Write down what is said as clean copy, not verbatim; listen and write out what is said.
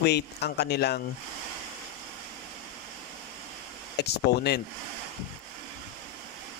Weight ang kanilang exponent.